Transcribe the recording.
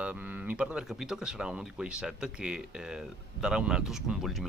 Mi pare di aver capito che sarà uno di quei set che darà un altro sconvolgimento.